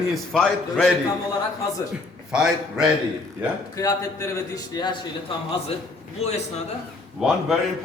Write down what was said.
He's fight ready. Dövüşe tam olarak hazır. Fight ready. Yeah. Kıyafetleri ve dişliği her şeyle tam hazır. Bu esnada One very